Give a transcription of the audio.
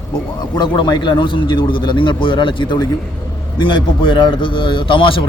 കൂടെ കൂടെ മൈക്കിൽ അനൗൺസ് ഒന്നും ചെയ്ത് കൊടുക്കത്തില്ല. നിങ്ങൾ പോയി ഒരാളെ ചീത്ത വിളിക്കും, നിങ്ങളിപ്പോൾ പോയി ഒരാളുടെ അടുത്ത് തമാശ.